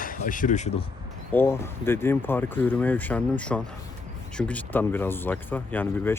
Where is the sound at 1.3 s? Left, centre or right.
Centre.